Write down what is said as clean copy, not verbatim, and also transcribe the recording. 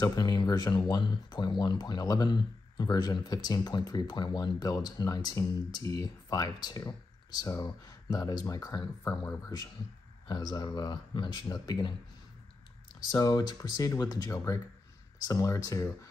OpenMEME version 1.1.11, version 15.3.1, build 19D52. So that is my current firmware version, as I've mentioned at the beginning. So to proceed with the jailbreak, similar to